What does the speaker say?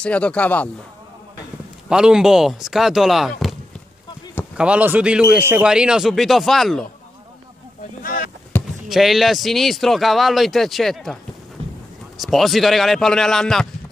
Segnato Cavallo. Palumbo, scatola. Cavallo su di lui, esce Guarino, subito fallo. C'è il sinistro, Cavallo intercetta. Sposito regala il pallone all'Anna.